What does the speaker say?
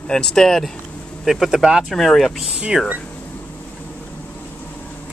And instead, they put the bathroom area up here.